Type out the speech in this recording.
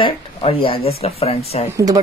और ये आ गया इसका फ्रंट साइड।